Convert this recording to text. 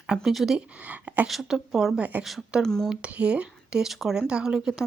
আপনি যদি এক সপ্তাহ পর বা এক সপ্তাহের মধ্যে টেস্ট করেন, তাহলে কিন্তু।